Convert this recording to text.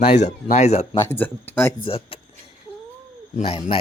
नाही जात, नाही जात, नाही जात, नाही जात, नाही नाही.